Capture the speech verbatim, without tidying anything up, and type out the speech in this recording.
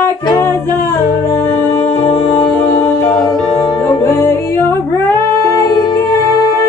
'Cause I love the way you're breaking.